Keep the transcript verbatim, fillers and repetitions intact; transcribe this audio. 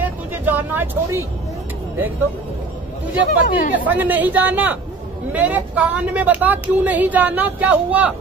तुझे जाना है छोरी, देख तो तुझे पति के संग नहीं जाना। मेरे कान में बता क्यों नहीं जाना, क्या हुआ?